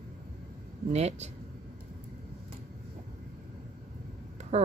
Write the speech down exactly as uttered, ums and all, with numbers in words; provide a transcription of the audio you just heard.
Knit, purl.